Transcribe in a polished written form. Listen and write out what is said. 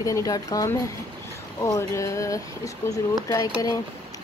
.com है और इसको ज़रूर ट्राई करें।